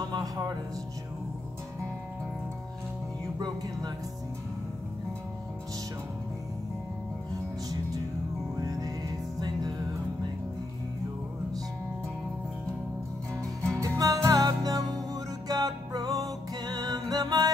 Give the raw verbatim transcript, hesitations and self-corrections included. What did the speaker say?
My heart is a jewel. You broke in like a thief to show me that you'd do anything to make me yours. If my life never would have got broken, then my